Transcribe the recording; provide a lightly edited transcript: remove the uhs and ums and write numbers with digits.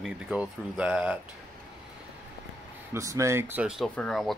Need to go through that. The snakes are still figuring out what